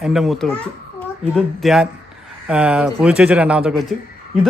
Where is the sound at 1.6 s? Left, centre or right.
Centre.